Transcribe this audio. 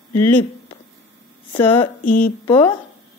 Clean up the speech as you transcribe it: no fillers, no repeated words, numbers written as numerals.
Lip, S I P.